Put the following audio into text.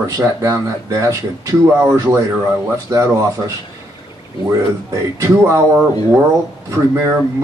I sat down at that desk, and 2 hours later I left that office with a 2-hour world premiere.